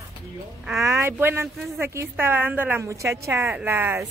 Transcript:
Ay, bueno, entonces aquí estaba dando la muchacha las